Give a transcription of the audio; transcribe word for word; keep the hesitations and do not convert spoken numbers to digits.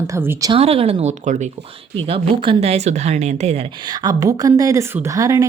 ವಿಚಾರಗಳನ್ನು ಓದ್ಕೊಳ್ಬೇಕು. ಈಗ ಭೂಕಂದಾಯ ಸುಧಾರಣೆ ಅಂತ ಇದ್ದಾರೆ. ಆ ಭೂಕಂದಾಯದ ಸುಧಾರಣೆ.